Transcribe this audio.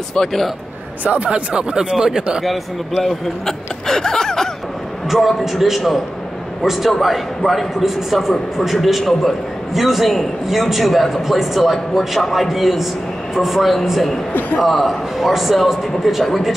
Fucking up. South by Southwest fucking up. Got us in the black. Growing up in traditional, we're still writing, producing stuff for traditional, but using YouTube as a place to like workshop ideas for friends and ourselves. People pitch, we pitch.